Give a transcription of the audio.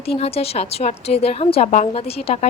3738 দেরহাম, যা বাংলাদেশি টাকায়।